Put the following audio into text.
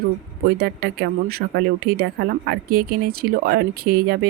ওয়েদারটা কেমন সকালে উঠেই দেখালাম। আর কেক এনেছিল, অয়ন খেয়ে যাবে।